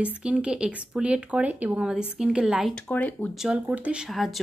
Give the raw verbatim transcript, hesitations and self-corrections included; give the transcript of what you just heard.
স্কিনকে এক্সফোলিয়েট করে এবং আমাদের স্কিনকে লাইট করে, উজ্জ্বল করতে সাহায্য।